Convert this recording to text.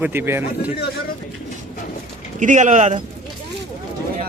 घरगुती बियाणे, ठीक. किती गेला हो दादा?